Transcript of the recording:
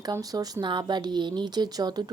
Income source না বাড়িয়ে নিজের যতটুকু।